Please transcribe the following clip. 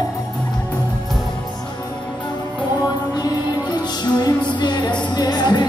Охотники, чуем зверя след.